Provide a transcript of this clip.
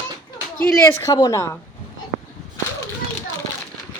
কি লেস খাবো না?